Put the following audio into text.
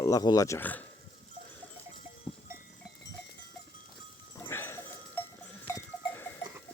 Allah olacak.